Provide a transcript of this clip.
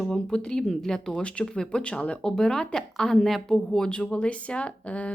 Вам потрібно для того, щоб ви почали обирати, а не погоджувалися.